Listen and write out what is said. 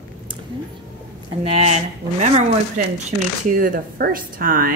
And then remember when we put in chimney 2 the first time,